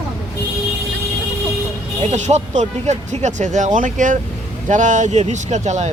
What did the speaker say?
এটা সত্য, ঠিক আছে যে অনেকের যারা যে রিক্সা চালায়।